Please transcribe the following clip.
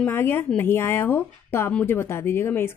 में आ गया, नहीं आया हो तो आप मुझे बता दीजिएगा, मैं इस।